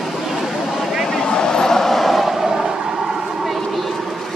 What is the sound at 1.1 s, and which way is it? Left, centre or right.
Vehicle, centre.